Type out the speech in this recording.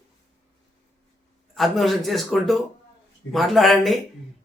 ఆత్మవిమర్శనం చేసుకుంటూ మాట్లాడండి.